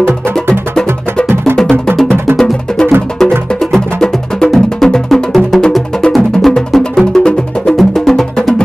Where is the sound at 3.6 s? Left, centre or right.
Centre.